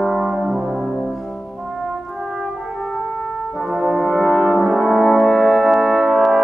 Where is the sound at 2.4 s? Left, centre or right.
Centre.